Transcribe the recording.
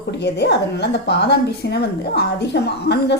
கூடியது. அதனால் அந்த பாதாம் பிசினை வந்து அதிகமாக ஆண்கள்